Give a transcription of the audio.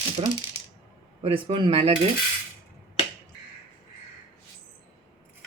அப்புறம் ஒரு ஸ்பூன் மிளகு.